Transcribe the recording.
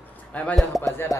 Mas valeu, rapaziada.